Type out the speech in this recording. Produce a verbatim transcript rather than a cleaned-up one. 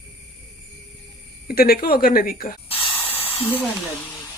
ಇತ್ತನೆಕ್ ಒಗ್ಗರಣೆ ದೀಕ.